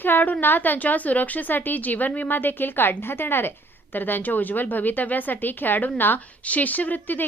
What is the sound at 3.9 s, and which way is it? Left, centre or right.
A woman's voice, left.